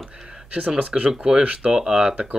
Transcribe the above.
Сейчас вам расскажу кое-что о таком.